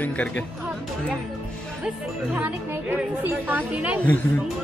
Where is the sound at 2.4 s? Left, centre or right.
Right.